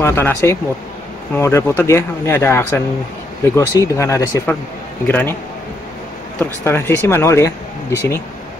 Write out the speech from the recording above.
Pengaturan AC model putar dia, ini ada aksen Legosi dengan ada silver pinggirannya. Terus transmisi manual ya di sini.